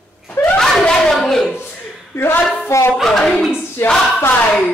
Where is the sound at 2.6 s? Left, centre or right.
Left.